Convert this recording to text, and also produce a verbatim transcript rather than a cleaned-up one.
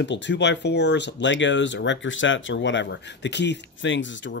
Simple two by fours, Legos, erector sets, or whatever. The key things is to